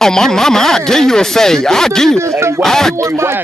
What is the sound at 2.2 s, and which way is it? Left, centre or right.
Speech, right.